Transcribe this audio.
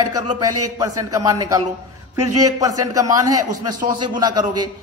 कर लो, पहले 1% का मान निकाल लो, फिर जो 1% का मान है उसमें 100 से गुना करोगे।